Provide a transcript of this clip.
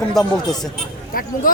দাম বলতেছে?